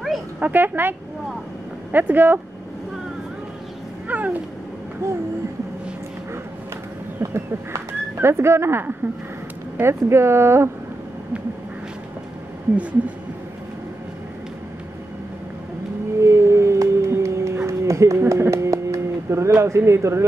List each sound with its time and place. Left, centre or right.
0.4 s speech: right
4.1 s cat: right
5.0 s speech: right
8.2 s speech: right
16.2 s singing bowl: right
17.6 s a sound: right